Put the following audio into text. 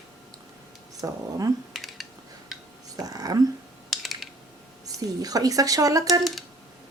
สอง สาม สี่ขออีกสักช้อนละกัน